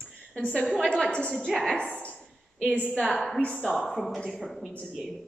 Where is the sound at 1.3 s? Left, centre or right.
Centre.